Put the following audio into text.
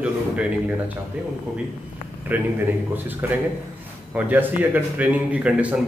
जो लोग ट्रेनिंग लेना चाहते हैं उनको भी ट्रेनिंग देने की कोशिश करेंगे। और जैसी ही अगर ट्रेनिंग की कंडीशन।